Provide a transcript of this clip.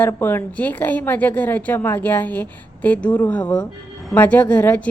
पण जे काही माझ्या घराच्या मागे आहे ते दूर व्हावं. माझ्या घराची.